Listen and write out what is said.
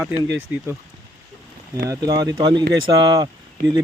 Natin guys dito. Yan, ito na dito kami guys sa.